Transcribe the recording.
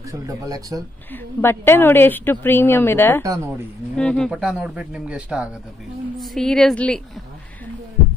XL, double XL. ಬಟ್ಟೆ ನೋಡಿ ಎಷ್ಟು ಪ್ರೀಮಿಯಂ ಇದೆ. ದುಪಟ್ಟ ನೋಡಿ ನೀವು, ದುಪಟ್ಟ ನೋಡ್ಬಿಟ್ಟು ನಿಮ್ಗೆ ಇಷ್ಟ ಆಗುತ್ತೆ ಪೀಸ್. ಸೀರಿಯಸ್ಲಿ.